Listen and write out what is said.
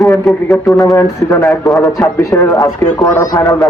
BNK cricket tournament season 1 2026-এর আজকের quarter final.